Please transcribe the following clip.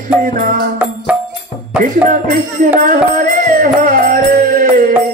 Krishna Krishna Krishna Hare Hare.